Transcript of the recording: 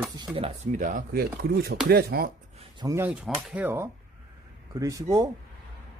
쓰시는 게 낫습니다. 그리고 그래야 정량이 정확해요. 그러시고.